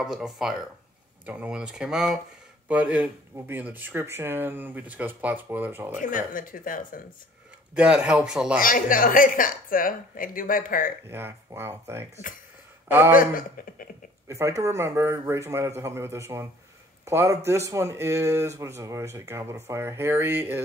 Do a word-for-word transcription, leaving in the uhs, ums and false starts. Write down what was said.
Goblet of Fire. Don't know when this came out, but it will be in the description. We discussed plot spoilers, all that crap. Came out in the two thousands. That helps a lot. I know, I thought so. I do my part. Yeah, wow, thanks. Um, if I can remember, Rachel might have to help me with this one. Plot of this one is, what is it? What did I say? Goblet of Fire. Harry is